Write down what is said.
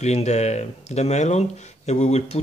Clean the melon, and we will put